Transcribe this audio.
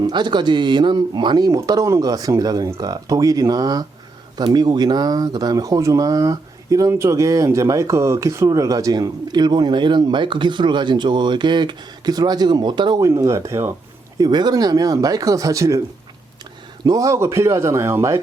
아직까지는 많이 못 따라오는 것 같습니다. 그러니까 독일이나 그다음 미국이나 그다음에 호주나 이런 쪽에 이제 마이크 기술을 가진, 일본이나 이런 마이크 기술을 가진 쪽에 기술을 아직은 못 따라오고 있는 것 같아요. 왜 그러냐면 마이크가 사실 노하우가 필요하잖아요. 마이크.